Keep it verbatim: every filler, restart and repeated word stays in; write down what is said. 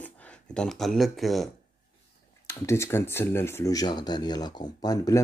إذا قال لك بديت كنتسلل في le jardin ديال la campagne بلا.